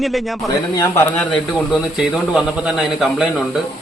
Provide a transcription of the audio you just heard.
Complaint ഞാൻ പറഞ്ഞായിരുന്നു. Head കൊണ്ടുവന്ന് ചെയ്തുകൊണ്ട് വന്നപ്പോൾ തന്നെ അതിന് കംപ്ലൈന്റ് ഉണ്ട്.